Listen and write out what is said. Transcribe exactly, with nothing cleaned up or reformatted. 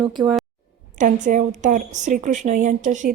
किंवा त्यांचे अवतार श्रीकृष्ण यांच्याशी.